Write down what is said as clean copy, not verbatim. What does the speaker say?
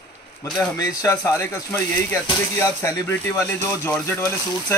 मतलब हमेशा सारे कस्टमर यही कहते थे कि आप सेलिब्रिटी वाले जो जॉर्जेट वाले सूट्स हैं।